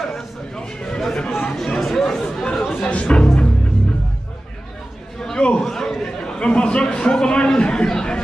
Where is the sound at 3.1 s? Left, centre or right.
Left.